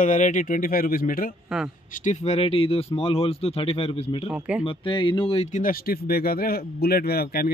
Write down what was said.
Variety ₹25 metre. Stiff variety ಇದು small holes ₹35 metre. ಮತ್ತೆ ಇನ್ನು ಇದಕ್ಕಿಂತ ಸ್ಟಿಫ್ ಬೇಕಾದ್ರೆ ಬುಲೆಟ್ can.